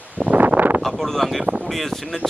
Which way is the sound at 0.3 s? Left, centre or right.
Right.